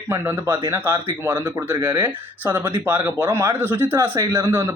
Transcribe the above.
வந்து பார்த்தீங்கன்னா கார்த்திக் குமார் வந்து கொடுத்துருக்காரு. ஸோ அதை பற்றி பார்க்க போகிறோம். அடுத்து சுசித்ரா சைட்லேருந்து வந்து.